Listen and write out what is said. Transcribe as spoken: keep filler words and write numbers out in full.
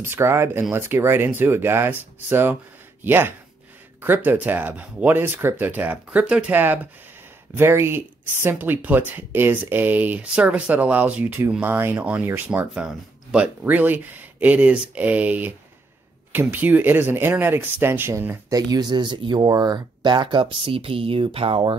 Subscribe, and let's get right into it, guys. So, yeah, CryptoTab. What is CryptoTab? CryptoTab, very simply put, is a service that allows you to mine on your smartphone. But really, it is a compute. It is an internet extension that uses your backup C P U power.